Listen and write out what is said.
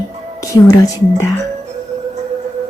기울어진다.